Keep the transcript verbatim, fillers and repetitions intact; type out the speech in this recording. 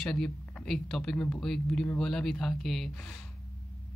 शायद ये एक टॉपिक में, एक वीडियो में बोला भी था कि।